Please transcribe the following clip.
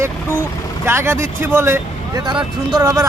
একটু জায়গা দিচ্ছি বলে যে তারা সুন্দরভাবে।